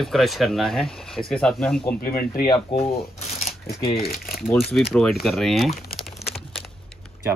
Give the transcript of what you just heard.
Crush करना है। इसके साथ में हम कॉम्प्लीमेंट्री आपको इसके मोल्ड्स भी प्रोवाइड कर रहे हैं।